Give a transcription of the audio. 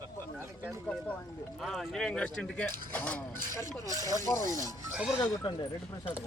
Engineering అసిస్టెంట్కే. కొబ్బరికాయ కొట్టండి రెడ్డి ప్రసాద్.